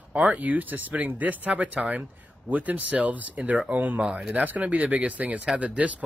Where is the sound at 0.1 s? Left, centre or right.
Right.